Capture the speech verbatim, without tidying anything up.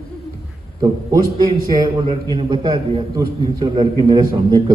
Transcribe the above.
तो उस दिन से वो लड़की ने बता दिया, तो उस दिन से वो लड़की मेरे सामने।